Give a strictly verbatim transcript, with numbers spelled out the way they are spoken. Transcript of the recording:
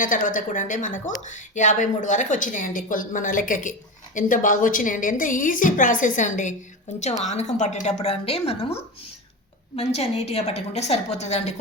తర్వాత కూడా అండి మనకు యాభై మూడు వరకు వచ్చినాయండి మన లెక్కకి. ఎంత బాగా వచ్చినాయండి, ఎంత ఈజీ ప్రాసెస్ అండి. కొంచెం ఆనకం పట్టేటప్పుడు అండి మనము మంచిగా నీట్గా పట్టుకుంటే సరిపోతుందండి.